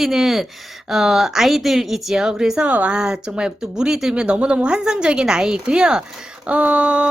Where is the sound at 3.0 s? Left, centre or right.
Centre.